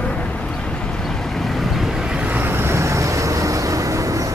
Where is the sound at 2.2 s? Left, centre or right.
Right.